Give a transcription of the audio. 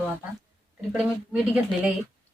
आता. तर इकडे मी मीठ घेतलेलं आहे.